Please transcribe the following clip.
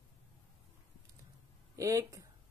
एक।